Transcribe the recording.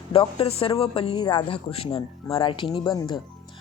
Doctor Sarvepalli Radhakrishnan, Marathi निबंध.